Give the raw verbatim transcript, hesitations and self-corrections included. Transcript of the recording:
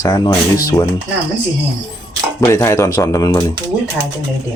สาน้อยอยู่สวน น้ำมันสิแห้ง บ่ได้ถ่ายตอนสอนแต่มันบ่นี่ อุ้ยถ่ายจังไดเด็ด.